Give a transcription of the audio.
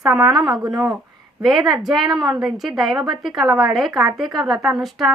సమానమగును. వేద అధ్యయనమొనరించి దైవభక్తి కలవాడే కార్తీక వ్రత అనుష్ఠాన.